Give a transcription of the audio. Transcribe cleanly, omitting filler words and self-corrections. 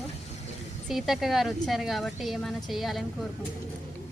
సీతక్క గారు వచ్చారు కాబట్టి ఏమైనా చేయాలని కోరుకుంటున్నాను.